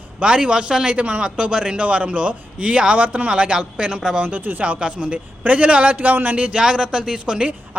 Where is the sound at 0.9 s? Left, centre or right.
Right.